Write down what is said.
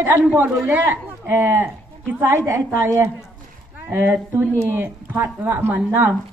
An bol u le, kichai de ahitai e. Tuni phat ga man na.